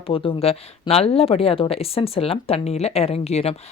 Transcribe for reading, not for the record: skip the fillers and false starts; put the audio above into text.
போதுங்க. நல்லபடியாக அதோட எசன்ஸ் எல்லாம் தண்ணியில் இறங்கிடும்.